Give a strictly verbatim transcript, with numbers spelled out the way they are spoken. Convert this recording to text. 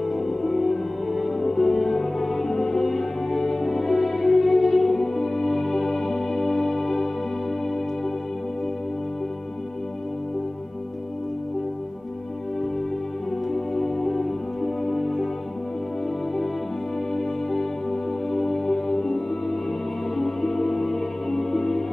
(no speech)